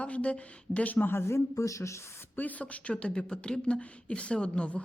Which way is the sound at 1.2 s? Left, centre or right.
Left.